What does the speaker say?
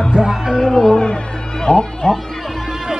Gak lur. Hop hop.